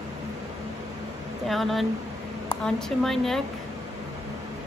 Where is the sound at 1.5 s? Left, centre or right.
Centre.